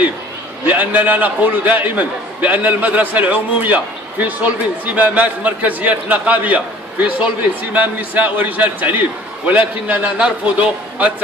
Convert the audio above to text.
لأننا نقول دائما بأن المدرسة العمومية في صلب اهتمامات المركزيات النقابية، في صلب اهتمام نساء ورجال التعليم، ولكننا نرفض.